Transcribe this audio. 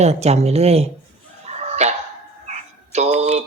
อ จำไว้เลย กะตัว